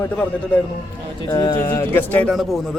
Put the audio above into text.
പറഞ്ഞിട്ടുണ്ടായിരുന്നു, ഗസ്റ്റ് ആയിട്ടാണ് പോകുന്നത്.